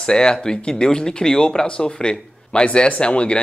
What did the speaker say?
Certo e que Deus lhe criou para sofrer. Mas essa é uma grande